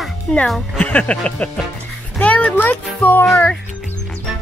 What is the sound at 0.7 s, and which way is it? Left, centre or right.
A child's voice, left.